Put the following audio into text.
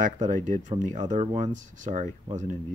That I did from the other ones. Sorry, wasn't in view.